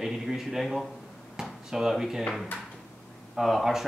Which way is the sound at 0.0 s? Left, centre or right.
Centre.